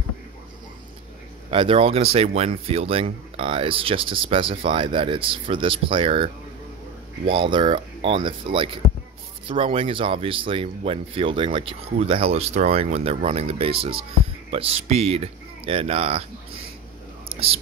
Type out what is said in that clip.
They're all going to say when fielding. It's just to specify that it's for this player while they're on the, like, throwing is obviously when fielding, like who the hell is throwing when they're running the bases. But speed and